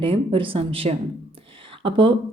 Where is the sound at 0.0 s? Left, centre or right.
Centre.